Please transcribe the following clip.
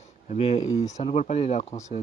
Ebyen, sa nou pral pale la konsène.